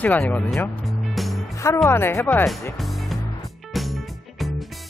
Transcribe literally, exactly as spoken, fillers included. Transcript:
시간이거든요. 하루 안에 해봐야지.